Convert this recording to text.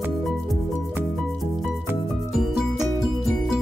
(no speech)